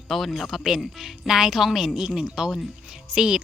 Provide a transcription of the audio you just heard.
ต้น แล้วก็เป็นนายทองเหม็นอีก 1 ต้น 4